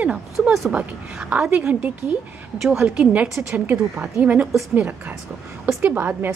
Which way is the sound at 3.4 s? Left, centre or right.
Right.